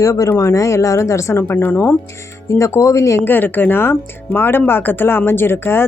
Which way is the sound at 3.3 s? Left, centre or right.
Left.